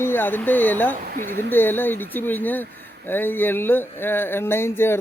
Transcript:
അതിന്റെ ഇല, ഇതിന്റെ ഇല ഇടിച്ച് പിഴിഞ്ഞ് എള്ള് എണ്ണയും ചേർത്ത്.